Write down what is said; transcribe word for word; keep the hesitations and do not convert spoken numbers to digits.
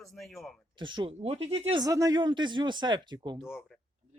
Ознайомити. Ти що? От ідіть і знайомтесь з його септиком. Добре.